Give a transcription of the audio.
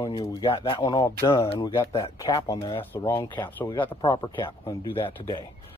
You, we got that one all done. We got that cap on there. That's the wrong cap. So we got the proper cap. We're going to do that today.